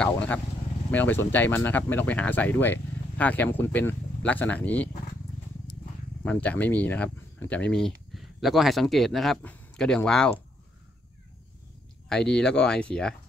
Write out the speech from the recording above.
ก่านะครับ ไม่ต้องไปสนใจมันนะครับ ไม่ต้องไปหาใส่ด้วย ถ้าแคมคุณเป็นลักษณะนี้ มันจะไม่มีนะครับ มันจะไม่มี แล้วก็ให้สังเกตนะครับ กระเดื่องวาล์ว ไอดีแล้วก็ไอเสีย